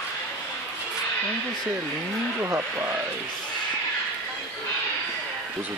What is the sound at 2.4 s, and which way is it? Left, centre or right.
Speech, right.